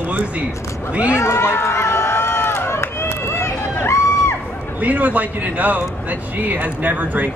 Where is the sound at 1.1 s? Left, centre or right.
Left.